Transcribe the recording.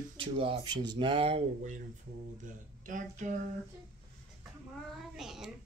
Two options now. We're waiting for the doctor. Come on in.